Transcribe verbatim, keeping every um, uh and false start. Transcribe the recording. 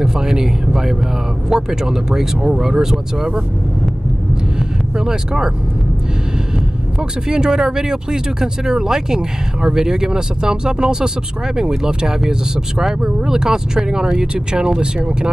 Any uh, warpage on the brakes or rotors whatsoever. Real nice car. Folks, if you enjoyed our video, please do consider liking our video, giving us a thumbs up, and also subscribing. We'd love to have you as a subscriber. We're really concentrating on our YouTube channel this year. We cannot